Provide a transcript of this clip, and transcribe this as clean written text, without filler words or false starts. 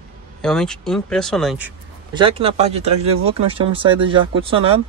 Realmente impressionante. Já que na parte de trás do Evoque nós temos saída de ar-condicionado.